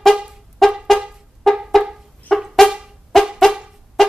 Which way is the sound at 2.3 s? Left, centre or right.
Left.